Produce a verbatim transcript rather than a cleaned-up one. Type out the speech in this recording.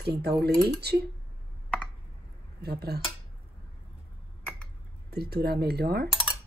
Esquentar o leite, já pra triturar melhor.